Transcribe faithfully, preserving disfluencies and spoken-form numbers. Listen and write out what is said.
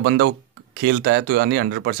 बंदा वो खेलता है तो यानी हंड्रेड परसेंट।